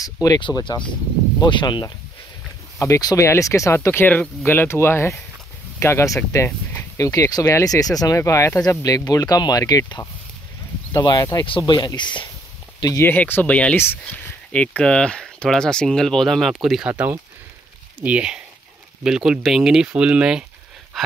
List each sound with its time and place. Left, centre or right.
0.0 s speech: left
1.4 s speech: left
3.2 s speech: left
8.2 s speech: left
8.6 s speech: left
13.0 s speech: left; by 16.9 s centre
16.9 s speech: right
20.9 s a sound: centre